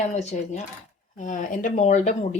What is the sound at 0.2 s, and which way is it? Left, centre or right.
Speech, left.